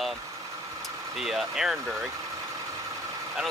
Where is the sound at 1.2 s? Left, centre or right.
Centre.